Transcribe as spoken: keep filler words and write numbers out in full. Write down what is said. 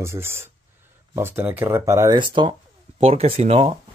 Entonces vamos a tener que reparar esto porque si no.